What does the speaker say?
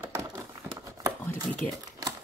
What did we get?